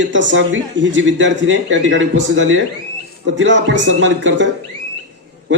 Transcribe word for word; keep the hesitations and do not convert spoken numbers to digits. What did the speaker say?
इयत्ता सहावी ही जी विद्यार्थिनी आहे या ठिकाणी उपस्थित झाली आहे, तर तिला आपण सन्मानित करतोय.